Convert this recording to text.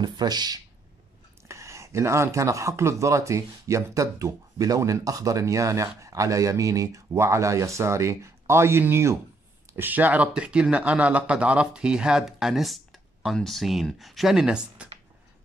Fresh. الآن كان حقل الذرة يمتد بلون أخضر يانع على يميني وعلى يساري. I knew، الشاعرة بتحكي لنا أنا لقد عرفت، he had a nest unseen. شو يعني nest؟